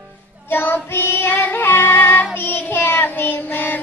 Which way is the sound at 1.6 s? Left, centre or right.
Left.